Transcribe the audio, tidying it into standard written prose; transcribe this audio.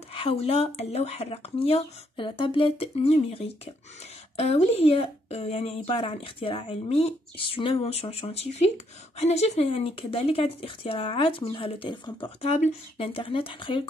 حول اللوحة الرقمية ولا tablette numérique، واللي هي يعني عبارة عن اختراع علمي، c'est une invention scientifique. وحنا شفنا يعني كذلك عدة اختراعات، منها le téléphone portable، الإنترنت. حنخلي.